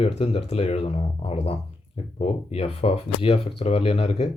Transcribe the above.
எடுத்து இந்த இடத்துல எழுதணும், அவ்வளோதான். இப்போது F of G of எக்ஸோட வேல்யூ என்ன இருக்குது?